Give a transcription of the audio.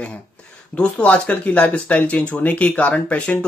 हैं। दोस्तों, आजकल की life style change होने के कारण पेशेंटों